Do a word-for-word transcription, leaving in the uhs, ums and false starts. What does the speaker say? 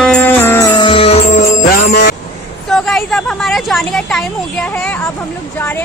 तो गाइज अब हमारा जाने का टाइम हो गया है, अब हम लोग जा रहे हैं।